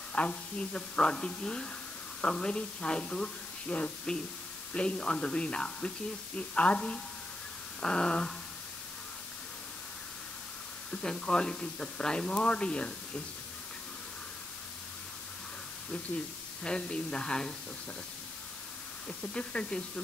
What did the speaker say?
And she is a prodigy. From very childhood, she has been playing on the Veena, which is the Adi, you can call it is the primordial instrument, which is held in the hands of Saraswati. It's a different instrument.